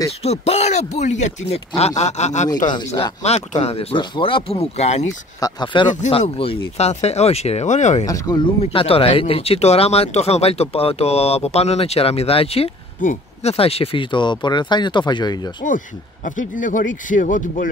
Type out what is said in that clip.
Ευχαριστώ πάρα πολύ για την εκτίμηση που μου έχεις. Άκου τώρα να δεις. Προσφορά που μου κάνεις. Θα φέρω. Δεν θέλω βοήθεια. Όχι ρε, ωραίο είναι. Ασχολούμαι και να τώρα, εκεί το ράμα το είχαμε βάλει από πάνω ένα κεραμιδάκι. Πού; Δεν θα είχε φύγει το πολυουρεθάνιο, το έφαγε ο ήλιος. Όχι. Αυτό την έχω ρίξει εγώ την.